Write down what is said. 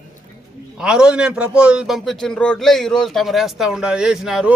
ఆ రోజు నేను ప్రపోజల్ పంపించిన రోడ్లే ఈ రోజు తమరు వేసినారు.